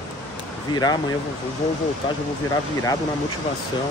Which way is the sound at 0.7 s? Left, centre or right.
Centre.